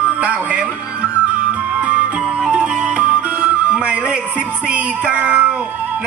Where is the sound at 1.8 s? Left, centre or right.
Right.